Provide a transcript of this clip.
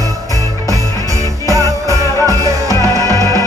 Jag kommer.